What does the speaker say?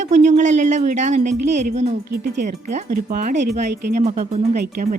കുഞ്ഞുങ്ങളെല്ലാം വീടാന്നുണ്ടെങ്കിൽ എരിവ് നോക്കിയിട്ട് ചേർക്കുക. ഒരുപാട് എരിവായി കഴിഞ്ഞാൽ മക്കൾക്കൊന്നും കഴിക്കാൻ പറ്റില്ല.